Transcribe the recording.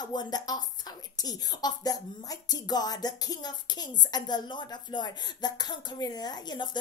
And the authority of the mighty God, the King of Kings and the Lord of Lords, the conquering lion of the